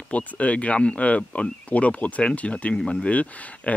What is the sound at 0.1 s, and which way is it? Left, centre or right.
Speech, left.